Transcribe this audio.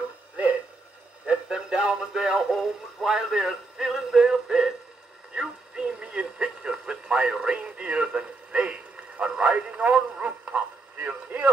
Sled. Set them down in their homes while they're still in their beds. You've seen me in pictures with my reindeers and sleigh, a riding on rooftops till near.